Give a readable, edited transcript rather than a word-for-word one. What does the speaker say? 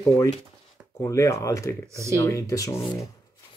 Poi con le altre che praticamente sono.